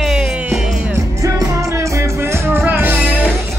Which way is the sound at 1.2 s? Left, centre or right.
Right.